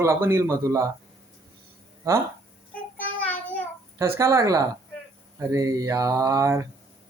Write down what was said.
पण येईल मग तुला. हा, ठसका लागला. अरे यार.